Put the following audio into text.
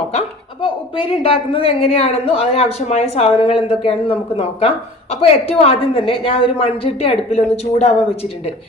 നോക്കാം. അപ്പോൾ ഉപ്പേരി ഉണ്ടാക്കുന്നത് എങ്ങനെയാണെന്നും അതിനാവശ്യമായ സാധനങ്ങൾ എന്തൊക്കെയാണെന്ന് നമുക്ക് നോക്കാം. അപ്പോൾ ഏറ്റവും ആദ്യം തന്നെ ഞാൻ ഒരു മൺചട്ടി അടുപ്പിലൊന്ന് ചൂടാവാൻ വെച്ചിട്ടുണ്ട്.